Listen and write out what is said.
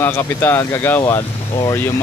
Kapitan, kagawad, or yung